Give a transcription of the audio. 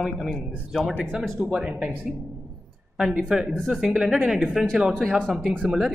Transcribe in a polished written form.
I mean this geometric sum, it's 2 power n times c. And if this is single-ended, in a differential also you have something similar.